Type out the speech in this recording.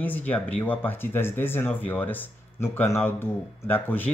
15 de abril, a partir das 19 horas, no canal da Cogir.